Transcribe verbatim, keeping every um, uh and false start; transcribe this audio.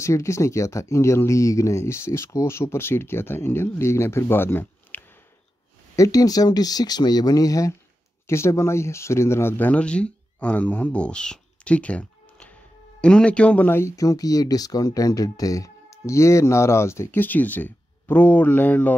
किसने किया था? इंडियन लीग ने। इस इसको सुपरसीड किया था इंडियन लीग ने। फिर बाद में अठारह सौ छिहत्तर में ये बनी है। किसने बनाई है? सुरेंद्रनाथ बनर्जी, आनंद मोहन बोस। ठीक है, इन्होंने क्यों बनाई? क्योंकि ये डिसकंटेंटेड थे, ये नाराज़ थे। किस चीज़ से? Pro land.